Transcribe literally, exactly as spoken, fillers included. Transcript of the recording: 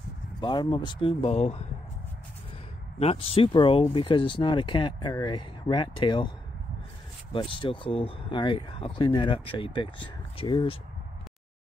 Bottom of a spoon bowl. Not super old because it's not a cat or a rat tail, but still cool. All right, I'll clean that up, show you pics. Cheers.